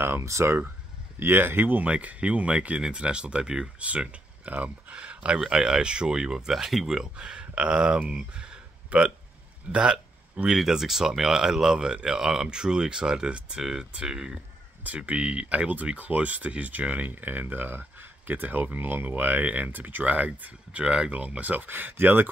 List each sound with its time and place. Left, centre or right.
0.0 s speech: right
1.2 s speech: right
1.9 s speech: right
3.8 s speech: right
4.9 s speech: right
5.4 s speech: centre
7.2 s speech: right
8.1 s a sound: right
10.5 s speech: centre; by 21.3 s right
21.4 s speech: right